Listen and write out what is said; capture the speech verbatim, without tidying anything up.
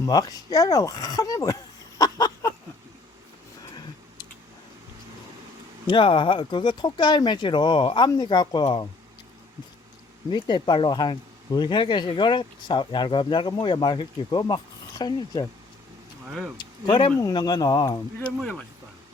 막 쎄라 하네 뭐. 야, 그거 토끼 할매지로 앞니 갖고 밑에 발로 한 두세 개씩 요래 얄금얄금 뭐야 맛있지. 그거 막 하니까 아유. 그래 먹는 거는 이래 뭐야 맛있다.